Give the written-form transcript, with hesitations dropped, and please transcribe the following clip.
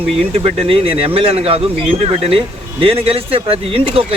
మీ ఇంటి బిడ్డని, నేను ఎమ్మెల్యేని కాదు, మీ ఇంటి బిడ్డని. నేను గెలిస్తే ప్రతి ఇంటికి ఒక